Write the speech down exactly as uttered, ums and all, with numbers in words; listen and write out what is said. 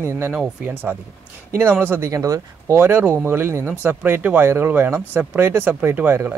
നിന്ന് തന്നെ ഓഫ് ചെയ്യാൻ സാധിക്കും. ഇനി നമ്മൾ ശ്രദ്ധിക്കേണ്ടത് ഓരോ റൂമുകളിൽ നിന്നും സെപ്പറേറ്റ് വയറുകൾ വേണം. സെപ്പറേറ്റ് സെപ്പറേറ്റ് വയറുകൾ.